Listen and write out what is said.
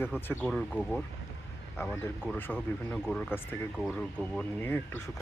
হচ্ছে গরুর গোবর। আমাদের গরু সহ বিভিন্ন গরুর কাছ থেকে গরুর গোবর নিয়ে একটু শুকায়।